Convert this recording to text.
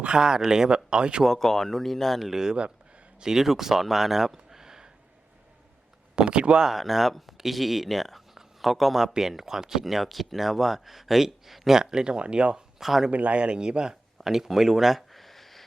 พลาดอะไรเงี้ยแบบเอาให้ชัวร์ก่อนนู่นนี่นั่น หรือแบบสิ่งที่ถูกสอนมานะครับ ผมคิดว่านะครับอิชิอิเนี่ยเขาก็มาเปลี่ยนความคิดแนวคิดนะครับว่าเฮ้ยเนี่ยเล่นจังหวะเดียวพลาดไม่เป็นไรอะไรอย่างงี้ป่ะอันนี้ผมไม่รู้นะ